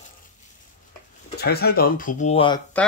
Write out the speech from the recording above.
잘 살던 부부와 딸.